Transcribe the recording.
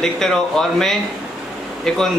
देखते रहो। और मैं एक।